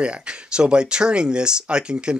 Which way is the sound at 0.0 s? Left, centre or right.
Right.